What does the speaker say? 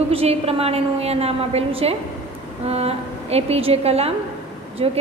છે એ પ્રમાણેનું અહીંયા નામ આપેલું છે. એપીજે કલામ, જો કે.